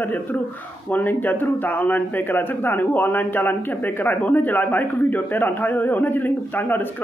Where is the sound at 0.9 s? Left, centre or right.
Left.